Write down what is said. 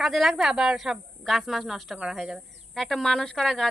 কাজে লাগবে, আবার সব গাছ মাছ নষ্ট করা হয়ে যাবে। একটা মানুষ করা গাছ।